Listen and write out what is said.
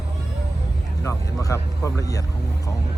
พี่น้องเห็นไหมครับความละเอียดของ